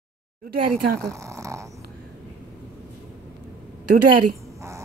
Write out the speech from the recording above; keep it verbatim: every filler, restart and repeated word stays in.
Do daddy, Tonka. Do daddy.